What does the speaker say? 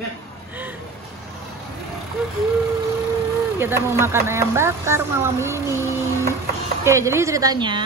Kita mau makan ayam bakar malam ini. Oke, jadi ceritanya.